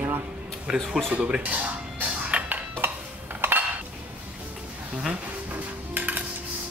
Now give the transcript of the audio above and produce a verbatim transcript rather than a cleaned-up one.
Res ful so dobri. Mhm.